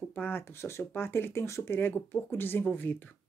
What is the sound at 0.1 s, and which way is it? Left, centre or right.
Speech, left.